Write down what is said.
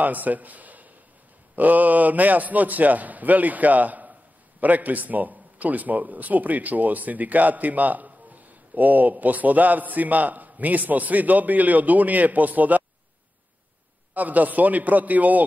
Se. Nejasnoća velika, rekli smo, čuli smo svu priču o sindikatima, o poslodavcima, mi smo svi dobili od Unije poslodavaca da su oni protiv ovog.